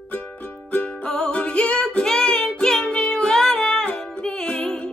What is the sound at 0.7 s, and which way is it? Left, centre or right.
Music, left.